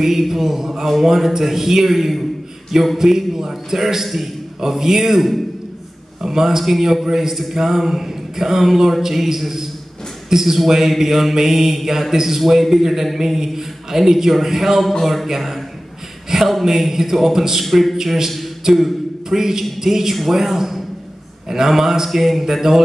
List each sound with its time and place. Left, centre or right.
0.0 s speech: centre
0.8 s speech: centre
1.1 s a man's voice: centre
14.8 s speech: centre
15.2 s a man's voice: centre
17.6 s speech: centre
17.9 s speech: centre
19.2 s speech: centre